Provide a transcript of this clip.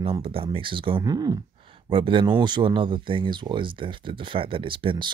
Number that makes us go, hmm. Right, but then also another thing is what is the fact that it's been